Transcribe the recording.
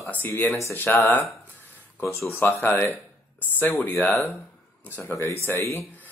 Así viene sellada con su faja de seguridad. Eso es lo que dice ahí.